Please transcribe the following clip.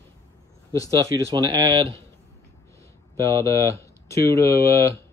This stuff you just want to add about 2 to